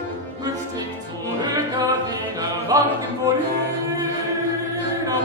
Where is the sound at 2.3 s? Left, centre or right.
Centre.